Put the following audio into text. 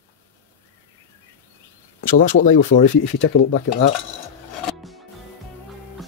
So that's what they were for, if you take a look back at that.